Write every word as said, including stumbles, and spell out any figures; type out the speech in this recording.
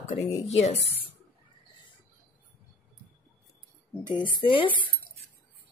करेंगे। Yes, this is.